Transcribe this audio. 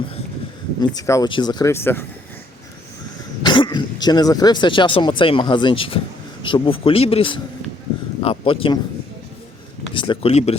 Мені цікаво, чи закрився, чи не закрився часом оцей магазинчик, що був Колібріс, а потім після Колібріс.